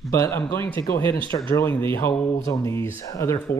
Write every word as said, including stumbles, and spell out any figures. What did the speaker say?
But I'm going to go ahead and start drilling the holes on these other four.